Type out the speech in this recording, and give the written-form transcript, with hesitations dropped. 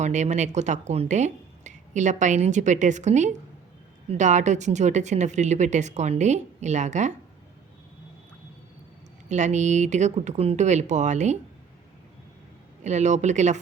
ఏమైనా ఎక్కువ తక్కువ ఉంటే ఇలా పైనుంచి పెట్టేసుకుని డాట్ వచ్చిన చోట చిన్న ఫ్రిల్లు పెట్టేసుకోండి. ఇలాగా ఇలా నీట్గా కుట్టుకుంటూ వెళ్ళిపోవాలి. ఇలా లోపలికి ఇలా.